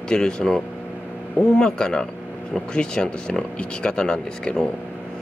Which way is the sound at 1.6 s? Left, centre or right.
Centre.